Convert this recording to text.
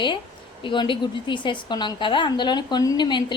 ఇగోండి గుడ్లు తీసేసుకున్నాం కదా, అందులోని కొన్ని మెంతులు.